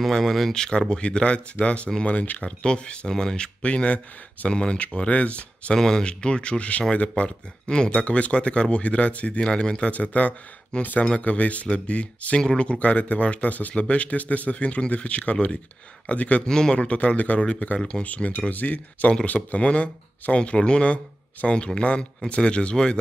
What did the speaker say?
Nu mai mănânci carbohidrați, da? Să nu mănânci cartofi, să nu mănânci pâine, să nu mănânci orez, să nu mănânci dulciuri și așa mai departe. Nu, dacă vei scoate carbohidrații din alimentația ta, nu înseamnă că vei slăbi. Singurul lucru care te va ajuta să slăbești este să fii într-un deficit caloric. Adică numărul total de calorii pe care îl consumi într-o zi, sau într-o săptămână, sau într-o lună, sau într-un an, înțelegeți voi, da?